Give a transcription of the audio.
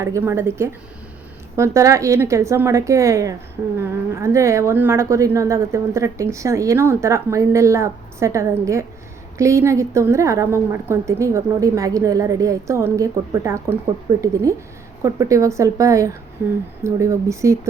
ಅಡುಗೆ ಮಾಡೋದಕ್ಕೆ ಒಂಥರ ಏನು ಕೆಲಸ ಮಾಡೋಕ್ಕೆ, ಅಂದರೆ ಒಂದು ಮಾಡೋಕ್ಕೋದ್ರೆ ಇನ್ನೊಂದಾಗುತ್ತೆ, ಒಂಥರ ಟೆನ್ಷನ್, ಏನೋ ಒಂಥರ ಮೈಂಡೆಲ್ಲ ಅಪ್ಸೆಟ್ ಆದಂಗೆ. ಕ್ಲೀನಾಗಿತ್ತು ಅಂದರೆ ಆರಾಮಾಗಿ ಮಾಡ್ಕೊತೀನಿ. ಇವಾಗ ನೋಡಿ ಮ್ಯಾಗಿನೂ ಎಲ್ಲ ರೆಡಿ ಆಯಿತು. ಅವನಿಗೆ ಕೊಟ್ಬಿಟ್ಟು ಹಾಕ್ಕೊಂಡು ಕೊಟ್ಬಿಟ್ಟಿದ್ದೀನಿ. ಕೊಟ್ಬಿಟ್ಟು ಇವಾಗ ಸ್ವಲ್ಪ ನೋಡಿ ಇವಾಗ ಬಿಸಿ ಇತ್ತು.